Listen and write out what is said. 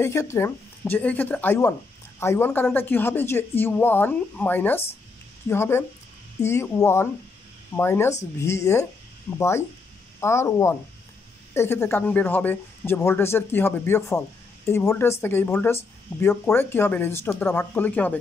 এই ক্ষেত্রে I1 কারেন্টটা কী হবে যে E1 minus কী হবে, E1 minus VA by R1। এই ক্ষেত্রে কারেন্ট বের হবে যে ভোল্টেজের কী হবে বিয়োগফল, এই ভোল্টেজ থেকে এই ভোল্টেজ বিয়োগ করে কী হবে রেজিস্টার দ্বারা ভাগ করলে কী হবে?